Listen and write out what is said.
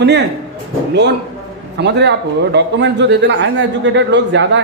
सुनिए, लोन समझ रहे हैं आप, डॉक्यूमेंट जो देते ना अनएजुकेटेड लोग ज़्यादा।